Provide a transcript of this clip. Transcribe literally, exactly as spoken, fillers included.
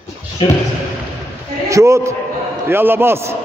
شوط، يلا باص.